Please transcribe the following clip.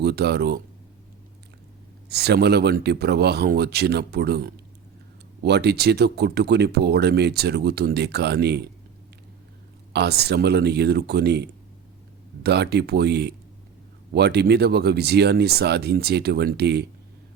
Taro శ్రమల వంటి ప్రవాహం వచ్చినప్పుడు వాటి చేత కొట్టుకొని పోవడమే జరుగుతుంది. కానీ ఆ శ్రమలను ఎదుర్కొని దాటిపోయి వాటి మీద ఒక విజయాన్ని సాధించేటువంటి.